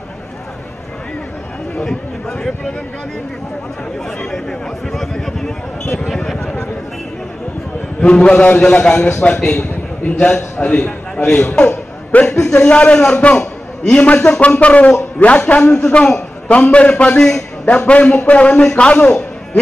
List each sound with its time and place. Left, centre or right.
1.9 s speech: centre
4.2 s speech: centre
8.0 s a man's voice: centre
9.3 s a man's voice: centre
12.4 s a man's voice: centre